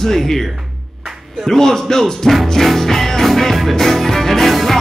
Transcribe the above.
See here. There was those two chicks down in Memphis, and that.